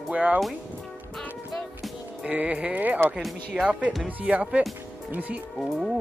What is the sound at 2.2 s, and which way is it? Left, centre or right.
Speech, right.